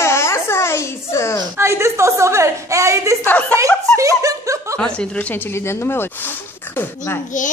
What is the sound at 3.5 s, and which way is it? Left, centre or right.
Snicker, right.